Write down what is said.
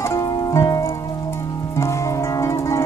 (no speech)